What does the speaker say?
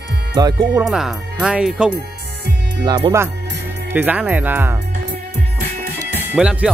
Đời cũ nó là 20 là 43. Thì giá này là 15 triệu.